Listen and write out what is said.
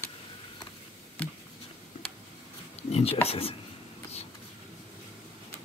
Ninja Assassins.